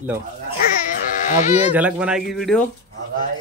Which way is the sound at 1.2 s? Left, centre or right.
Left.